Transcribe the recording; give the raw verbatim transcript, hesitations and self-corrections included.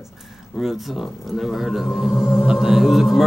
Real talk. I never heard that, man. I think it was a commercial.